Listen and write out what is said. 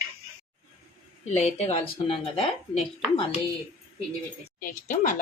ఇలా అయితే కాల్చుకున్నాం కదా. నెక్స్ట్ మళ్ళీ పిండి పెట్టేసి నెక్స్ట్ మళ్ళీ.